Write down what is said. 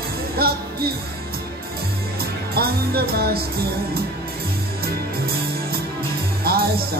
Got you under my skin. I.